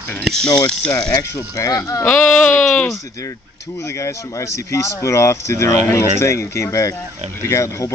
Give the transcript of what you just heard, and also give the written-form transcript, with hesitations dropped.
No, it's actual band. Oh! It's like Twisted. They're two of the guys from ICP split off, did their own little thing, and came back. They got a whole